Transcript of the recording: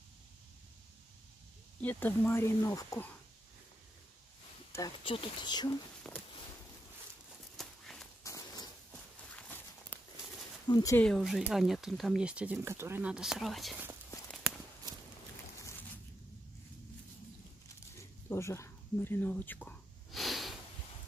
Это в мариновку. Так, что тут еще? Вон те я уже... А, нет, он там есть один, который надо сорвать. Тоже в мариновочку.